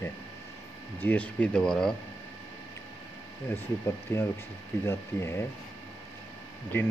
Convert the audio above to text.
GSP द्वारा ऐसी प्रतियां विकसित की जाती हैं। जिन।